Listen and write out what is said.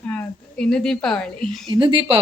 ಹೌದು, ಇನ್ನು ದೀಪಾವಳಿ. ಇನ್ನು ದೀಪಾವಳಿ.